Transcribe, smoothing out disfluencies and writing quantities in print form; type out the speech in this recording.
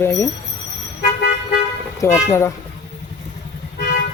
আগে। তো আপনারা।